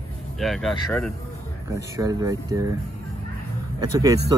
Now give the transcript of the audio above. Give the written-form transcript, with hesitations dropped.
Yeah, it got shredded. Got shredded right there. That's okay, it's still